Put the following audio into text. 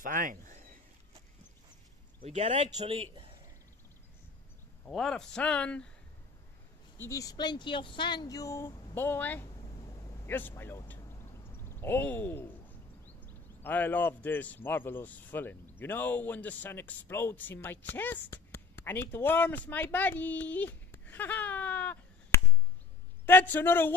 Fine. We get actually a lot of sun. It is plenty of sun, you boy. Yes, my lord. Oh, I love this marvelous feeling. You know, when the sun explodes in my chest and it warms my body. Ha ha! That's another